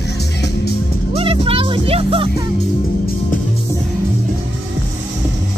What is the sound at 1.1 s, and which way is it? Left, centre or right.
Music, right.